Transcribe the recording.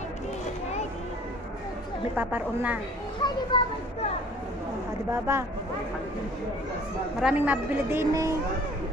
May paparoon na. Oh, di ba ba? Maraming mabibili din eh.